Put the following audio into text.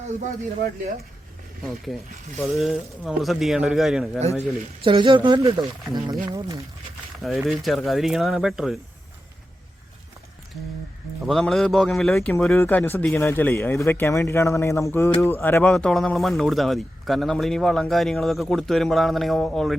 അത് തീരെ പാടില്ല. ഓക്കെ, അപ്പോൾ അത് നമ്മൾ ശ്രദ്ധിക്കേണ്ട ഒരു കാര്യമാണ്. കാരണം വെച്ചാൽ ചില ചേർക്കുന്നവരുണ്ട് കേട്ടോ, ഞങ്ങൾ പറഞ്ഞു. അതായത് ചേർക്കാതിരിക്കണതാണ് ബെറ്റർ. അപ്പോൾ നമ്മൾ ബോഗൻവില്ല വെക്കുമ്പോൾ ഒരു കാര്യം ശ്രദ്ധിക്കണമെന്ന് വെച്ചാൽ, ഇത് വെക്കാൻ വേണ്ടിയിട്ടാണെന്നുണ്ടെങ്കിൽ നമുക്ക് ഒരു അരഭാഗത്തോളം നമ്മൾ മണ്ണ് കൊടുത്താൽ മതി. കാരണം നമ്മളിനി വളം കാര്യങ്ങളൊക്കെ കൊടുത്തു വരുമ്പോഴാണെന്നുണ്ടെങ്കിൽ ഓൾറെഡി.